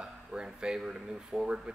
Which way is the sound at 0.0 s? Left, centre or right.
Centre.